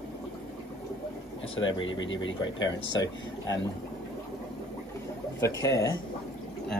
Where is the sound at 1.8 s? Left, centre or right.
Left.